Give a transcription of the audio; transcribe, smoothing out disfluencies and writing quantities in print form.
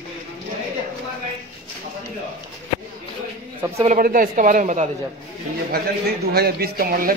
सबसे पहले बड़ी इसके बारे में बता दीजिए आप। ये वर्जन 3 2020 का मॉडल है।